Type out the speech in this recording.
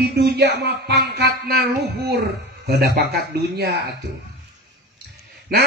Di dunya mah pangkatna luhur, kada pangkat dunya atuh. Nah.